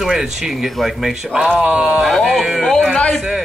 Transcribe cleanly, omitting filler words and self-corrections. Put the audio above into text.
A way to cheat and get like make sure. Oh, dude, knife!